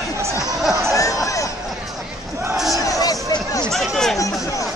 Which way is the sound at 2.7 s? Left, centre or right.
Left.